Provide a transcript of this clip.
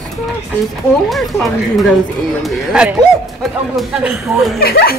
There's always ones in those areas. Oh, but I'm going to.